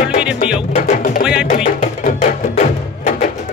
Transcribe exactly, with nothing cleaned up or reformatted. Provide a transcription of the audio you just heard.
Lu muy def ni yow Madiagne Pouye.